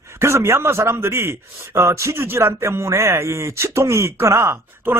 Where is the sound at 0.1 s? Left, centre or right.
Right.